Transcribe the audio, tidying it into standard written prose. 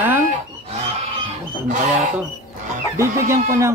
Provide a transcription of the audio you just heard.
Ano kaya to? Bibigyan ko ng